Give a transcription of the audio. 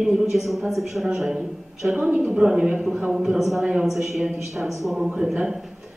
Ludzie są tacy przerażeni. Czego oni tu bronią, jak tu chałupy rozwalające się jakieś tam słomą kryte?